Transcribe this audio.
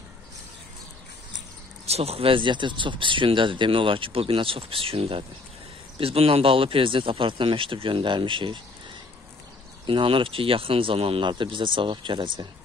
Çox vəziyyəti çox pis gündədir. Demək olar ki, bu bina çox pis gündədir. Biz bununla bağlı prezident aparatına məktub göndərmişik. İnanırıq ki, yaxın zamanlarda bizə cavab gələcək.